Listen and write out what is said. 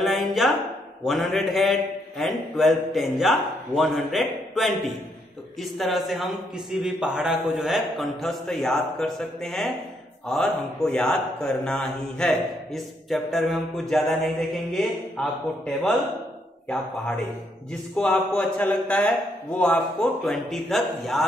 9 जा 108 एंड 12 10 जा 120। तो इस तरह से हम किसी भी पहाड़ा को जो है कंठस्थ याद कर सकते हैं और हमको याद करना ही है। इस चैप्टर में हम कुछ ज्यादा नहीं देखेंगे, आपको टेबल या पहाड़े जिसको आपको अच्छा लगता है वो आपको 20 तक याद।